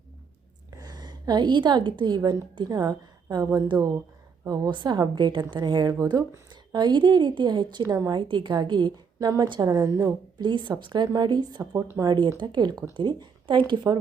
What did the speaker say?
ಇದಾಗಿತ್ತು ಇವತ್ತಿನ ಒಂದು ಹೊಸ ಅಪ್ಡೇಟ್ ಅಂತಲೇ ಹೇಳ್ಬೋದು. ಇದೇ ರೀತಿಯ ಹೆಚ್ಚಿನ ಮಾಹಿತಿಗಾಗಿ ನಮ್ಮ ಚಾನಲನ್ನು ಪ್ಲೀಸ್ ಸಬ್ಸ್ಕ್ರೈಬ್ ಮಾಡಿ, ಸಪೋರ್ಟ್ ಮಾಡಿ ಅಂತ ಕೇಳ್ಕೊತೀನಿ. Thank you for.